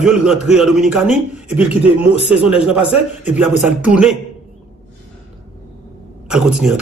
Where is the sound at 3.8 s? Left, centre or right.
Centre.